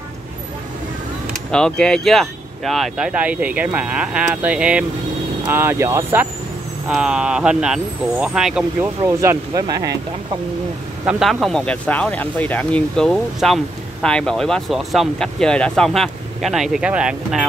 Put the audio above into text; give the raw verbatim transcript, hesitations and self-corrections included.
Ok chưa? Rồi tới đây thì cái mã a tê em à, giỏ sách à, hình ảnh của hai công chúa Frozen với mã hàng tám không tám tám không một gạch sáu thì anh Phi đã nghiên cứu xong, thay đổi password xong, cách chơi đã xong ha. Cái này thì các bạn nào.